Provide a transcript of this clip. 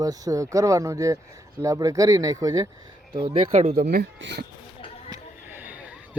બસ કરવાનો છે, એટલે આપણે કરી નાખ્યો છે. તો દેખાડું તમને.